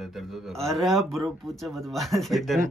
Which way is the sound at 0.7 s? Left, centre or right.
Centre.